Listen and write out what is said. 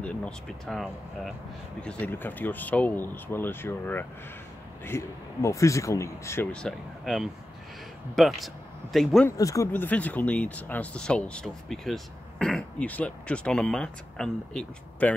an hospital because they look after your soul as well as your more physical needs, shall we say. But they weren't as good with the physical needs as the soul stuff, because you slept just on a mat and it was very